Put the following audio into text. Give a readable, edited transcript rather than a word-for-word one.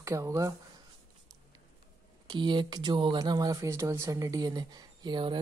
क्या होगा कि एक जो होगा ना हमारा phase double stranded DNA, ये क्या हो रहा है?